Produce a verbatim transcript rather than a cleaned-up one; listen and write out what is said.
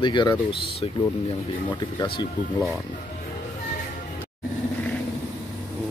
tiga ratus Cyclone yang dimodifikasi bunglon.